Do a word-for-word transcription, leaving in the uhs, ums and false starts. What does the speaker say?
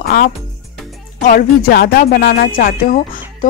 आप और भी ज़्यादा बनाना चाहते हो तो।